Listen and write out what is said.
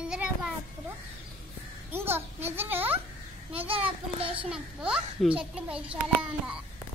నిద్రప్పుడు ఇంకో నిద్ర అప్పుడు లేచినప్పుడు చెట్లు పెంచాలా ఉండాలి.